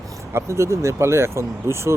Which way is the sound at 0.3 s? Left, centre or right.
Right.